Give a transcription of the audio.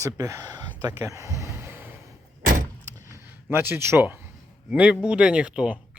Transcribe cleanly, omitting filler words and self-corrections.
Принципі, таке. Значить що, не буде ніхто.